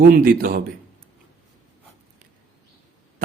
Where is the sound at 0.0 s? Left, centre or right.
Right.